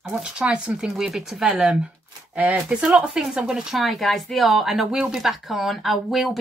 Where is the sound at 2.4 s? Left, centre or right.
Right.